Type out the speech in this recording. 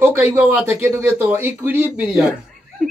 Ũkaigua wate kĩndũ gĩtagwo equilibrium.